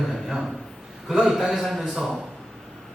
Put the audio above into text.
그러냐면 그가 이 땅에 살면서.